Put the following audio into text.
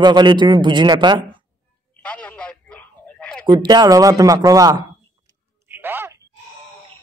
ক'লে তুমি বুজি নাপা। কুত্তা, ৰ'বা, তোমাক ৰ'বা।